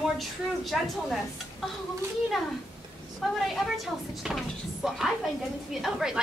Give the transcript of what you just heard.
More true gentleness. Oh, Lena, why would I ever tell such lies? Well, I find Demi to be an outright liar.